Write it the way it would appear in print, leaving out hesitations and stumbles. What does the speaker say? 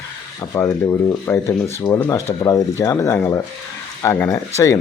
അപ്പോൾ അതിന്റെ ഒരു വൈറ്റമിൻസ് പോലും നഷ്ടപ്പെടാതിരിക്കാനാണ് ഞങ്ങൾ അങ്ങനെ ചെയ്യുന്നത്.